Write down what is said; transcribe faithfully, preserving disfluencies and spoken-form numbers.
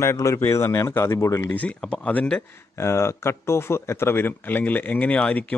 ആയിട്ടുള്ളൊരു പേര് തന്നെയാണ് khadi board L D C. അപ്പോൾ അതിന്റെ കട്ട് ഓഫ് എത്ര വരും, അല്ലെങ്കിൽ എങ്ങനെയായിരിക്കും?